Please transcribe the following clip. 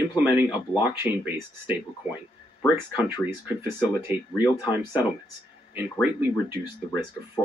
Implementing a blockchain-based stablecoin, BRICS countries could facilitate real-time settlements and greatly reduce the risk of fraud.